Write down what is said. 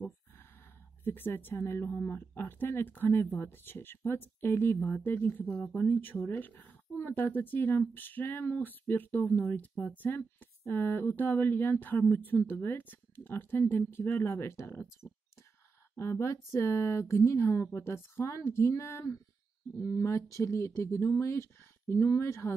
ֆիքսացիա անելու համար, արդեն այդքան էլ վատ չէր, բայց էլի վատ էր, ինքը բավականին չոր էր, ու մտածեցի իրան փշրեմ ու սպիրտով նորից բացեմ, ու դա ավելի իրան թարմություն տվեց, արդեն դեմքի վրա լավ էր տարածվում։ Բայց գնին համապատասխան գինը մատչելի, եթե գնում էիր, լինում էր։